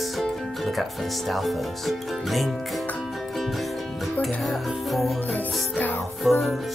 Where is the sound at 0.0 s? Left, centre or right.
Centre.